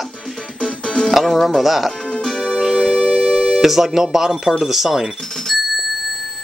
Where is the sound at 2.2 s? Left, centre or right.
Left.